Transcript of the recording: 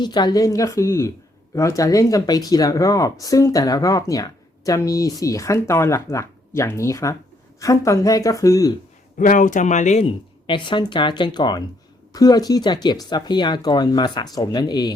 การเล่นก็คือ เราจะเล่นกันไปทีละรอบ ซึ่งแต่ละรอบเนี่ยจะมี 4 ขั้นตอนหลักๆ อย่างนี้ครับ ขั้นตอนแรกก็คือ เราจะมาเล่น Action Card กันก่อน เพื่อที่จะเก็บทรัพยากรมาสะสมนั่นเอง